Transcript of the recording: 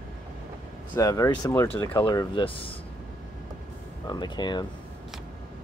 It's very similar to the color of this on the can.